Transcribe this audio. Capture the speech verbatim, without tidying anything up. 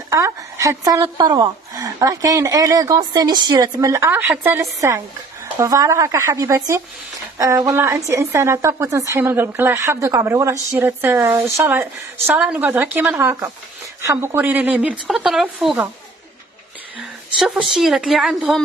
Un حتى لل trois. راه كاين élégance ثاني الشيرات من ال un حتى لل cinq. Voilà هكا حبيبتي. آه والله انت انسانه top وتنصحي من قلبك، الله يحفظك عمري. والله الشيرات آه ان شاء الله ان شاء الله نقعد غير كيما هكا. حنبوك وريلي les mille تكونوا طلعوا الفوقه. شوفوا الشيرات اللي عندهم.